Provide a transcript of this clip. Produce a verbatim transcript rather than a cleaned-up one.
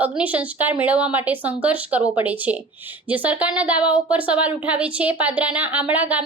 અગ્નિ સંસ્કાર મેળવવા માટે સંઘર્ષ કરવો પડે છે, જે સરકારના દાવાઓ પર સવાલ ઉઠાવે છે. પાદરાના આમળા ગામે.